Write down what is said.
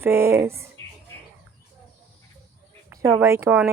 হাফেজ। সবাইকে অনেক।